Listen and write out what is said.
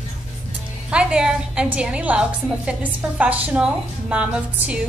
Hi there, I'm Dani Laux. I'm a fitness professional, mom of two.